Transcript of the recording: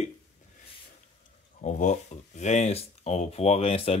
On va pouvoir réinstaller.